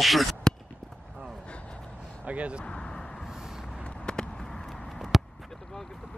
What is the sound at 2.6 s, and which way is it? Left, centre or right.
Speech, left.